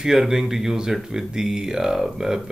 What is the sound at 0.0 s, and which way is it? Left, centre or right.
Speech, centre.